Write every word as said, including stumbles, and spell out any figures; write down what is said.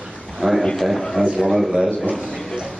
Right, okay, there's one over there as well.